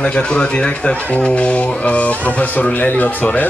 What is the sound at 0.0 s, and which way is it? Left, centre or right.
Speech, centre.